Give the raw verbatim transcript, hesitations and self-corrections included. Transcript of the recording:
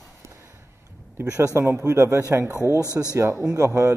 Liebe Schwestern und Brüder, welch ein großes, ja ungeheuerliches